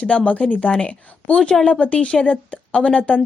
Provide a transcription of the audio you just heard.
ಮಗನಿದ್ದಾನೆ. ಪೂಜಾಳ ಪತಿ ಶರತ್ ಅವನ ತಂದೆ.